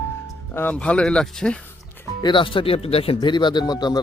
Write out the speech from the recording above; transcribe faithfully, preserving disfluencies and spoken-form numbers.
ভালোই লাগছে। এই রাস্তাটি আপনি দেখেন, ভেরিবাদের মতো আমরা।